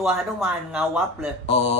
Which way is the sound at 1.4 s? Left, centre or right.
Centre.